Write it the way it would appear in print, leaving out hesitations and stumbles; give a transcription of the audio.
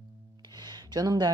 Canım.